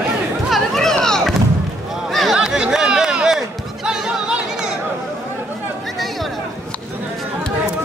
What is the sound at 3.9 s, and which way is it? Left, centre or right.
Music, centre.